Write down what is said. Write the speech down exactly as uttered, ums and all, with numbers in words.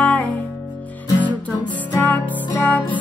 So don't stop, stop.